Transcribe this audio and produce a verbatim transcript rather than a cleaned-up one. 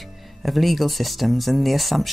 Of legal systems and the assumption.